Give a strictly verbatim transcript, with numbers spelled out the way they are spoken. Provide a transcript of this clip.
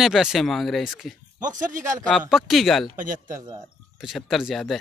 कितने पैसे मांग रहे हैं इसके? मुख्तसर जी गल। आप पक्की गल। पचहत्तर हजार। पचहत्तर ज्यादा है।